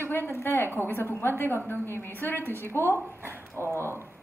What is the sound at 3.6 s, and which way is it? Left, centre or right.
Speech, right.